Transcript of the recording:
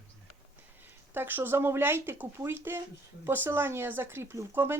Так що замовляйте, купуйте. Посилання я закріплю в коментарі.